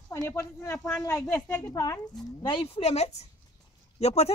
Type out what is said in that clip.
And you put it in a pan like this. Take the pan, then you flame it. You put